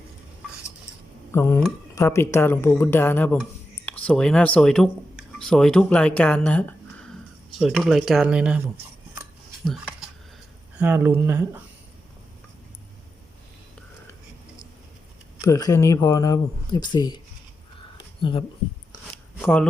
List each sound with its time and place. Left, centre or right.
1.3 s speech: centre
9.6 s a sound: centre
10.8 s speech: centre
15.4 s speech: centre
17.9 s a sound: left
19.4 s speech: centre